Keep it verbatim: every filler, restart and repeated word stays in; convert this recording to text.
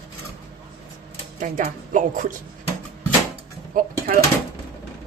尴尬，漏气。哦，开了。